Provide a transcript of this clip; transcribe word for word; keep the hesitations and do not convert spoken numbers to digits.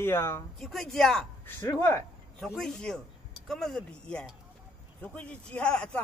呀？几块钱啊？十块。十块钱，搿么是便宜啊！十块钱几号一只？